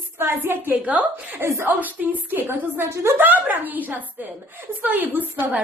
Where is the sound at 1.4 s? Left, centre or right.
Right.